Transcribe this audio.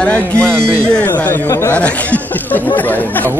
Aragiye bayo, aragiye. Mutwaye.